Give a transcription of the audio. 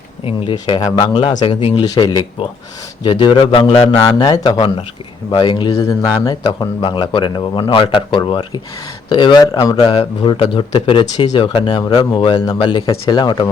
ইংলিশে, হ্যাঁ বাংলা আছে কিন্তু ইংলিশেই লিখবো। যদি ওরা বাংলা না নেয় তখন আর কি, বা ইংলিশ যদি না নেয় তখন বাংলা করে নেব, মানে অল্টার করবো আর কি। তো এবার আমরা ভুলটা ধরতে পেরেছি যে ওখানে আমরা মোবাইল নাম্বার লিখেছিলাম, ওটা।